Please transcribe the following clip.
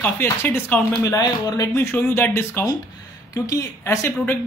काफ़ी अच्छे डिस्काउंट में मिला है और let me show you that discount, क्योंकि ऐसे प्रोडक्ट।